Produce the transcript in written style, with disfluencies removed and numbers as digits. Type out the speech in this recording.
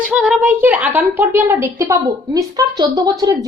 ধারাবাহিকের আগামী পর্বে আমরা দেখতে পাবো মিসকার 14 বছরের।